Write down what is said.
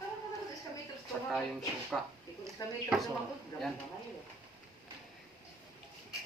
Saka yung suka. So, yan.